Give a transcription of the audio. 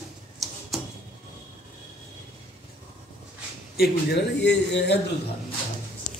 एक मिनट जरा ना, ये।